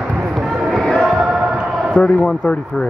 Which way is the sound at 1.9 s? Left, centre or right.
Left.